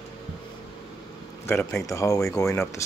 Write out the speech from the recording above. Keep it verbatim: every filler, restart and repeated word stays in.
Gotta paint the hallway going up the